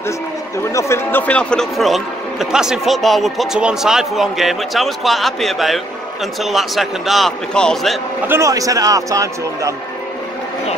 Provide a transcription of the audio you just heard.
There were nothing offered up front. The passing football were put to one side for one game, which I was quite happy about until that second half, because I don't know what he said at half time to him, Dan.